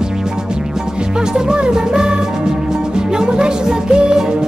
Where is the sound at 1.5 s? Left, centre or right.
Centre.